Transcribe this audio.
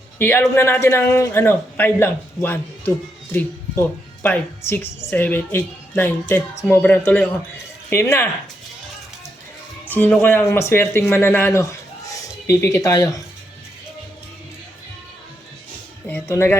Ialog na natin ang ano, 5 lang. 1, 2, 3, 4, 5, 6, 7, 8, 9, 10. Sumobra na tuloy ako. Game na! Sino kaya ang maswerteng mananalo? Pipiki tayo. Eto na guys.